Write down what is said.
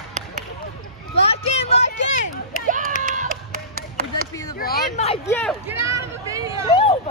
Lock in, lock in. Go! Would you like to be in the vlog? You're in my view. Get out of the video. Move!